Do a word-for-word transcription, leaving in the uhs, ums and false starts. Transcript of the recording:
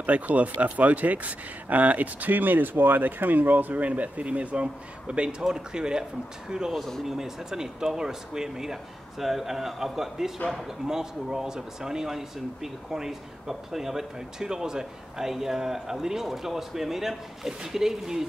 They call a, a Flotex. Uh, it's two metres wide. They come in rolls of around about thirty metres long. We've been told to clear it out from two dollars a lineal metre, so that's only a dollar a square metre. So uh, I've got this roll, I've got multiple rolls of it, so anyone needs some bigger quantities, I've got plenty of it for two dollars a, a, uh, a lineal or a dollar a square metre. If you could even use